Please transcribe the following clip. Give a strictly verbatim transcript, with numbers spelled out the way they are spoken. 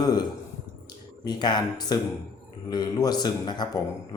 มีการซึมหรือรั่วซึมนะครับผม